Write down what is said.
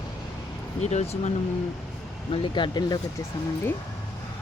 ఈరోజు మనము మళ్ళీ గార్డెన్లోకి వచ్చేసామండి.